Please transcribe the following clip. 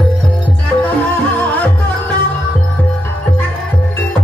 Janur gunung.